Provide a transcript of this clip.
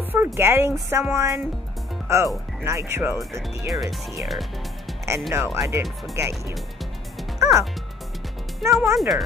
Forgetting someone? Oh, Knightro the deer is here. And no, I didn't forget you. Oh, no wonder.